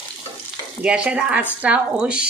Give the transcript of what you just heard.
গ্যাসের আঁচটা অবশ্যই।